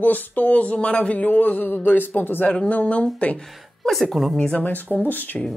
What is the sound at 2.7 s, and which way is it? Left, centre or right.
Speech, left.